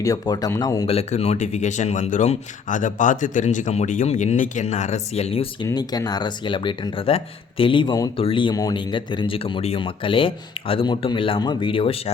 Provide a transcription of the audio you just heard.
Video போட்டோம்னா உங்களுக்கு notification வந்துடும். அதை பார்த்து தெரிஞ்சுக்க முடியும் இன்றைக்கி என்ன அரசியல் நியூஸ், இன்றைக்கி என்ன அரசியல் அப்டேட்டுன்றதை தெளிவாகவும் துல்லியமாகவும் நீங்கள் தெரிஞ்சுக்க முடியும் மக்களே. அது மட்டும் இல்லாமல் வீடியோவை ஷேர்.